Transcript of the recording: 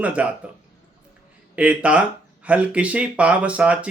जात. येता हलकीशी पावसाची.